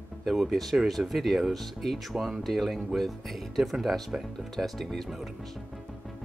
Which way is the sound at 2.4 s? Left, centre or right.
Centre.